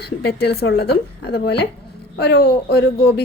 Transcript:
Petals ഉള്ളതും അതുപോലെ ഒരു ഗോപി.